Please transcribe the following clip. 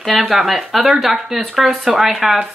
Then I've got my other Dr. Dennis Gross. So I have